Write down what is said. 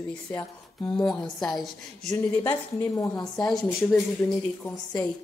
Vais faire mon rinçage. Je ne vais pas filmer mon rinçage, mais je vais vous donner des conseils.